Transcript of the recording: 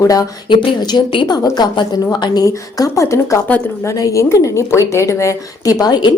கூட எப்படியாச்சும் தீபாவை காப்பாற்றணும் அண்ணி, காப்பாற்றணும் காப்பாற்றணும்னா நான் எங்க அண்ணி போய் தேடுவேன்? தீபா.